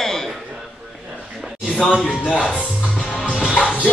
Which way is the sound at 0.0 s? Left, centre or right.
Centre.